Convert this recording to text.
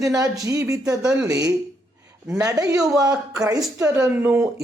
ಜೀವಿತದಲ್ಲಿ ನಡೆಯುವ ಕ್ರೈಸ್ತರನ್ನು.